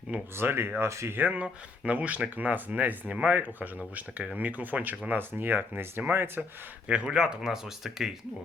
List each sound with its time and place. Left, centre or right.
0.3 s speech: right
1.1 s speech: right
6.8 s speech: centre